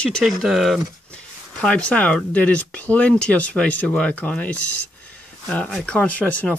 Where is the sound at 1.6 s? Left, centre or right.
Centre.